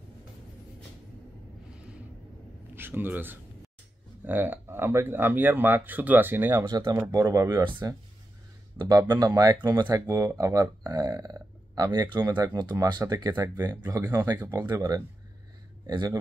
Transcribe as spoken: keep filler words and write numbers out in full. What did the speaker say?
সুন্দর আছে। আমরা আমি আর মা শুধু আসিনি, আমার সাথে আমার বড় ভাবিও আসছে। তো ভাববেন না মা এক রুমে থাকবো আবার আমি এক রুমে থাকবো, তো মার সাথে কে থাকবে, ব্লগে অনেকে বলতে পারেন, এই জন্য।